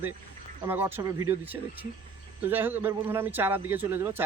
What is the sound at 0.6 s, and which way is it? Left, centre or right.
A man's voice, centre.